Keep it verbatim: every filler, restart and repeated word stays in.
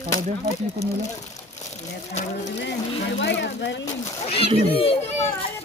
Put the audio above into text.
দেও।